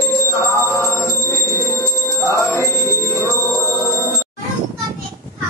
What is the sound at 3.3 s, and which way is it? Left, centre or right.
Music, left.